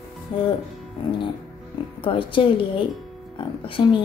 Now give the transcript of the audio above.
അത് ഇങ്ങനെ കുഴച്ച വലിയായി. പക്ഷെ.